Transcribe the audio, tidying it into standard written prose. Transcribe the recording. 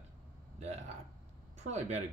Probably about a